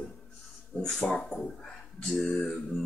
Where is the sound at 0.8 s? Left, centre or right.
Centre.